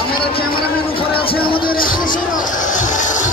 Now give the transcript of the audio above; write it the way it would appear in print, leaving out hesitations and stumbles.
আমাদের ক্যামেরাম্যান উপরে আছে, আমাদের।